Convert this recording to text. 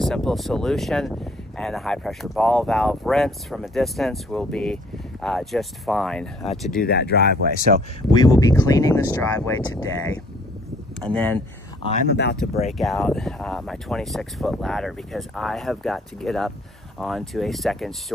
Simple solution and a high pressure ball valve rinse from a distance will be just fine to do that driveway. So we will be cleaning this driveway today, and then I'm about to break out my 26-foot ladder because I have got to get up onto a second